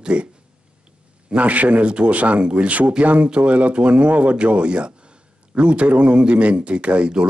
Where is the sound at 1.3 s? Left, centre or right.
Right.